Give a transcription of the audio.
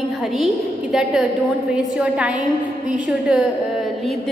Hari that don't waste your time, we should leave.